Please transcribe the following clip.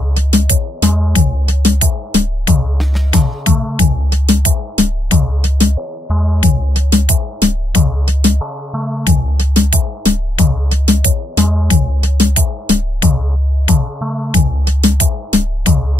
(no speech)